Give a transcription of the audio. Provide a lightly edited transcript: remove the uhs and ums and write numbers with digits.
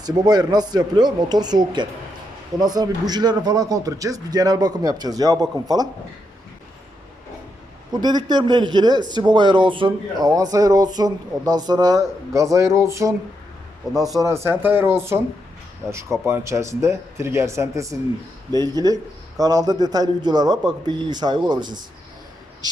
Sibop ayarı nasıl yapılıyor? Motor soğukken. Ondan sonra bir bujilerini falan kontrol edeceğiz. Bir genel bakım yapacağız. Yağ bakım falan. Bu dediklerimle ilgili sibop ayarı olsun, avans ayarı olsun, ondan sonra gaz ayarı olsun, ondan sonra sent ayarı olsun. Yani şu kapağın içerisinde trigger sentesiyle ilgili kanalda detaylı videolar var. Bakıp bilgi sahibi olabilirsiniz.